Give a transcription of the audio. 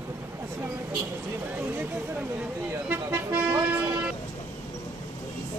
अस्सलाम वालेकुम। ये कैसे मिलेगा?